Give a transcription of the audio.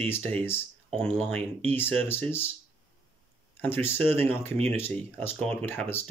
These days, online e-services, and through serving our community as God would have us.